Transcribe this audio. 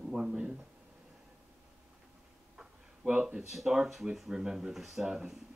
1 minute. Well, it starts with remember the Sabbath.